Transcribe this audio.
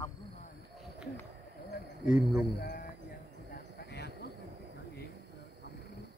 Im luôn.